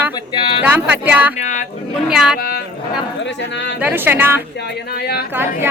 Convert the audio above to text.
ದಾಂಪತ್ಯ ಪುಣ್ಯ ದರ್ಶನ. ಕಾತ್ಯಾಯನಾಯ.